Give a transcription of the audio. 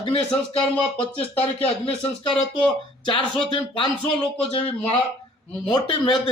અગ્નિ સંસ્કારમાં 25 તારીખે અગ્નિ સંસ્કાર હતો. 400થી 500 લોકો જેવી મોટી મેદ.